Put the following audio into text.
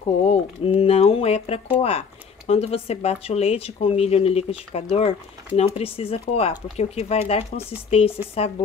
Coou não é para coar. Quando você bate o leite com milho no liquidificador, não precisa coar, porque o que vai dar consistência, sabor.